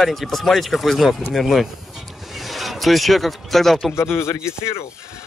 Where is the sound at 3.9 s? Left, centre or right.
Left.